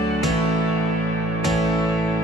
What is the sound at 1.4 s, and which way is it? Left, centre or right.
Music, centre.